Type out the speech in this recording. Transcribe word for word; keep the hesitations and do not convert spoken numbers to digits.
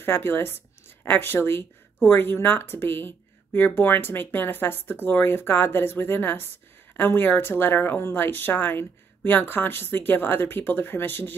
Fabulous. Actually, who are you not to be? We are born to make manifest the glory of God that is within us, and we are to let our own light shine. We unconsciously give other people the permission to